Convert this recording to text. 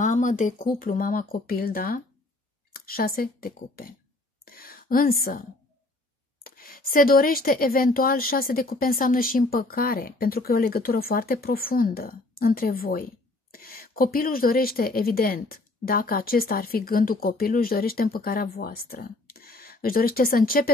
Mamă de cuplu, mama copil, da? 6 de cupe. Însă, se dorește eventual, 6 de cupe înseamnă și împăcare, pentru că e o legătură foarte profundă între voi. Copilul își dorește, evident, dacă acesta ar fi gândul copilului, își dorește împăcarea voastră. Își dorește să începe.